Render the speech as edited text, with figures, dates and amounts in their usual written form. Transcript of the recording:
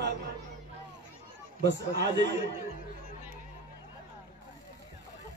बस आ जाइए।